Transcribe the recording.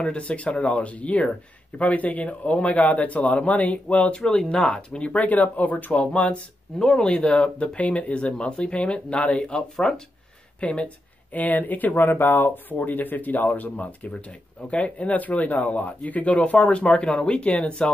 to $600 a year. You're probably thinking, oh my God, that's a lot of money. Well, it's really not. When you break it up over 12 months, normally the payment is a monthly payment, not a upfront payment, and it could run about $40 to $50 a month, give or take, okay? And that's really not a lot. You could go to a farmer's market on a weekend and sell